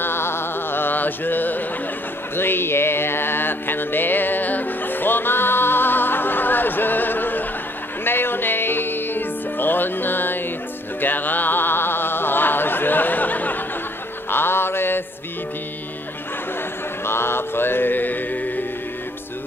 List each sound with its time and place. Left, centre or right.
0.0 s music: left
11.0 s a sound: left
14.3 s mantra: left
17.0 s music: left